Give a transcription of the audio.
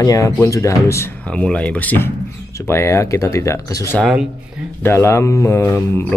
Pun sudah harus mulai bersih supaya kita tidak kesusahan dalam.